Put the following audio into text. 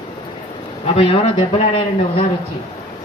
పాపం ఎవరో దెబ్బలాడారండి ఒకసారి వచ్చి.